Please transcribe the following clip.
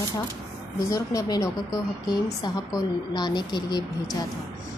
था। बुज़ुर्ग ने अपने नौकर को हकीम साहब को लाने के लिए भेजा था।